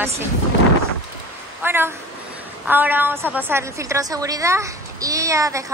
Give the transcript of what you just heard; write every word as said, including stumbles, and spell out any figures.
Así. Bueno, ahora vamos a pasar el filtro de seguridad y a dejar.